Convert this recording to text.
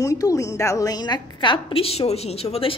Muito linda, a Lena caprichou, gente. Eu vou deixar